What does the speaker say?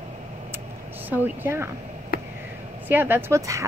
So yeah, that's what's